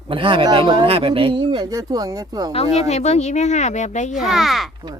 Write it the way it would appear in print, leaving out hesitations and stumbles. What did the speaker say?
มันห้าแบบไหนลูก มันห้าแบบไหน นี่แม่จะท่วง อย่าท่วง เอาเฮ็ดให้เบิ่งอีกแม่ ห้าแบบใดอีก ห้า